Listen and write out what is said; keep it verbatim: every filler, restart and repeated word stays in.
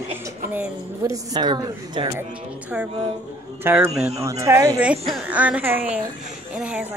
And then what is this Turban, called? Turban. A turbo. Turban on her turban on her head, and it has like.